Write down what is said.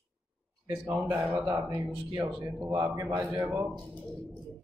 Discount आया हुआ था, आपने यूज़ किया उसे, तो वो आपके पास जो है वो।